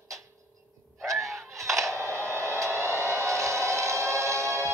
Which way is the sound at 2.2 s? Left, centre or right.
Right.